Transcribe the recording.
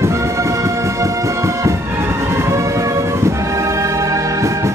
(no speech)